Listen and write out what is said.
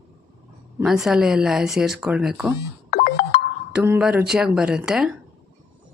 ಮಸಾಲೆ ಎಲ್ಲ ಸೇರಿಸ್ಕೊಳ್ಬೇಕು. ತುಂಬ ರುಚಿಯಾಗಿ ಬರುತ್ತೆ.